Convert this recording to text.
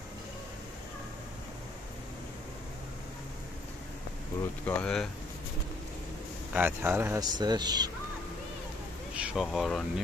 فرودگاه قطر هستش. 4:30.